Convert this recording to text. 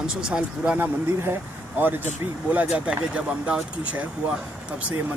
500 साल पुराना मंदिर है और जब भी बोला जाता है कि जब अहमदाबाद की शहर हुआ तब से ये।